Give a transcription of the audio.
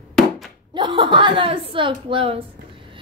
No, that was so close.